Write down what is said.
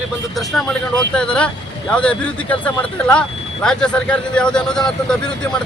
ಬಂದು ದರ್ಶನ ಮಾಡ್ಕೊಂಡು ಹೋಗ್ತಾ ಇದ್ದಾರೆ. ಯಾವುದೇ ಅಭಿವೃದ್ಧಿ ಕೆಲಸ ಮಾಡ್ತಾ ಇಲ್ಲ. ರಾಜ್ಯ ಸರ್ಕಾರದಿಂದ ಯಾವುದೇ ಅನುದಾನ ತಂದು ಅಭಿವೃದ್ಧಿ ಮಾಡ್ತಾ.